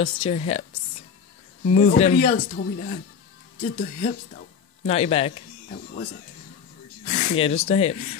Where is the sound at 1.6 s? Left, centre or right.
Left.